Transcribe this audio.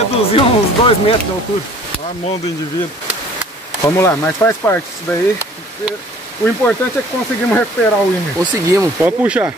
Reduziu uns 2 metros de altura. A mão do indivíduo. Vamos lá, mas faz parte isso daí. O importante é que conseguimos recuperar o Imer. Conseguimos. Pode puxar.